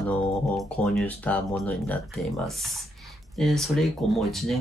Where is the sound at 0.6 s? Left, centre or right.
Centre.